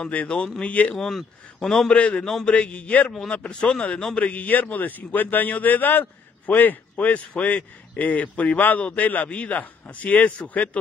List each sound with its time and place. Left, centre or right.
0.1 s a man's voice: left
0.9 s speech: centre
1.9 s a man's voice: centre
2.2 s speech: centre
2.5 s a man's voice: centre
3.4 s a man's voice: centre